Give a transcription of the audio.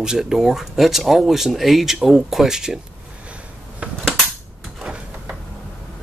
That door? That's always an age-old question.